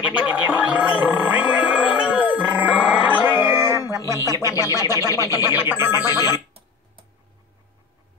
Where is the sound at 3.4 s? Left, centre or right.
Left.